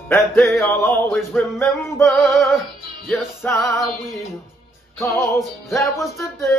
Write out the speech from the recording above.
That day I'll always remember. Yes, I will. 'Cause that was the day.